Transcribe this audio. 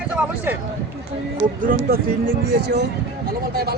খুব দুরন্ত ফিল্ডিং দিয়েছে ও।